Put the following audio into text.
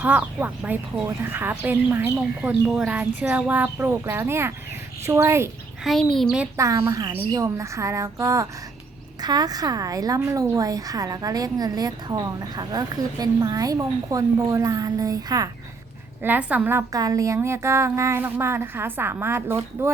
เพราะกวักใบโพนะคะ เป็นไม้มงคลโบราณเชื่อว่าปลูกแล้วเนี่ยช่วยให้มีเมตตามหานิยมนะคะ แล้วก็ ค้าขายร่ำรวยค่ะ แล้วก็เรียกเงินเรียกทองนะคะ ก็คือเป็นไม้มงคลโบราณเลยค่ะ และสำหรับการเลี้ยงเนี่ยก็ง่ายมากๆนะคะ สามารถลดด้วย